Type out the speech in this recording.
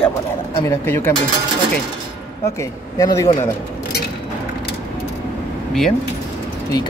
Moneda. Ah, mira, que yo cambio. Ok, ok, ya no digo nada. Bien. Y